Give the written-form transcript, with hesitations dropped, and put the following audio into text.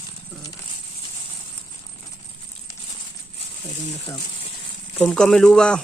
ไปด้วยนะครับ ผมก็ไม่รู้ว่า